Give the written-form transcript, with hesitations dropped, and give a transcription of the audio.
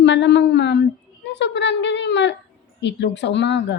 Malamang, ma'am, nasobrahan kasi itlog sa umaga.